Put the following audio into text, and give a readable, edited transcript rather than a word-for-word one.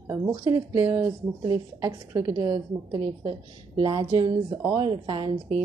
मुख्तलिफ प्लेयर्स, मुख्तलिफ x cricketers, मुख्तलिफ लेजेंड्स और फैंस भी।